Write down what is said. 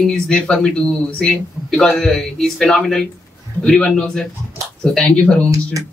Is there for me to say because he's phenomenal. Everyone knows that. So thank you for Om Institute.